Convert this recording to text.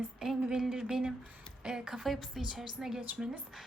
En güvenilir benim kafa yapısı içerisine geçmeniz.